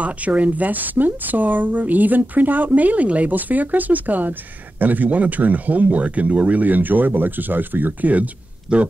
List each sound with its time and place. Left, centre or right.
0.0 s a woman's voice: right
8.7 s speech: right